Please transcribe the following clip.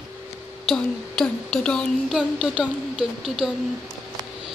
Dun dun dun dun dun dun dun dun dun.